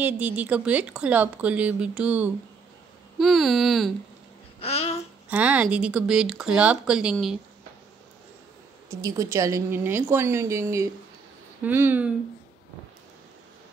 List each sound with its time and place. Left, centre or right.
0.0 s speech: centre
4.6 s babbling: left
5.3 s speech: centre
9.0 s a woman's voice: centre